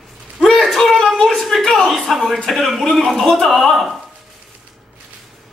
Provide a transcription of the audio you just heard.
왜 전화만 모르십니까? 이 상황을 제대로 모르는 건 너다.